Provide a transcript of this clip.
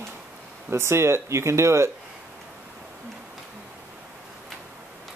Let's see it. You can do it.